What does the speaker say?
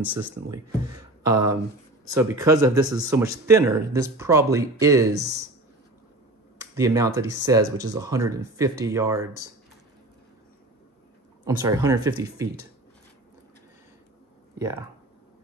Consistently. So because of this is so much thinner, this probably is the amount that he says, which is 150 yards. I'm sorry, 150 feet. Yeah.